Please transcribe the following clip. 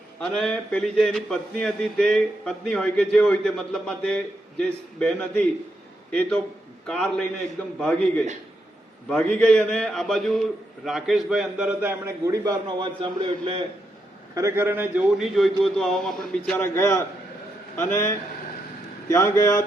અને પેલી જે એની પત્ની હતી, તે પત્ની હોય કે જે હોય તે, મતલબમાં તે જે બહેન હતી એ તો કાર લઈને એકદમ ભાગી ગઈ, ભાગી ગઈ. અને આ બાજુ રાકેશભાઈ અંદર હતા, એમણે ગોળીબારનો અવાજ સાંભળ્યો એટલે ખરેખર એને જવું નહીં જોઈતું હતું આવામાં, પણ બિચારા ગયા અને ત્યાં ગયા.